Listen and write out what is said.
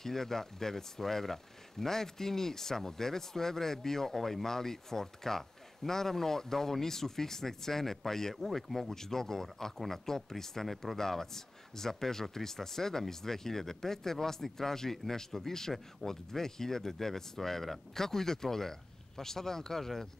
900 evra. Najjeftiniji, samo 900 evra, je bio ovaj mali Ford Ka. Naravno da ovo nisu fiksne cene, pa je uvek moguć dogovor ako na to pristane prodavac. Za Peugeot 307 iz 2005. vlasnik traži nešto više od 2900 evra. Kako ide prodaja? Pa šta da vam kažem,